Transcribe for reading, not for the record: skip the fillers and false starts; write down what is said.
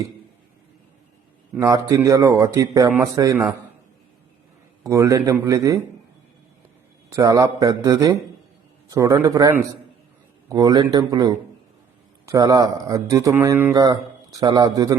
North ఇండియాలో అతి famous అయిన గోల్డెన్ టెంపుల్ ఇది. చాలా పెద్దది. చూడండి friends, golden temple చాలా అద్భుతంగా.